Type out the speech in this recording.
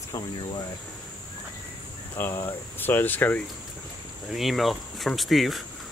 Coming your way. So I just got an email from Steve.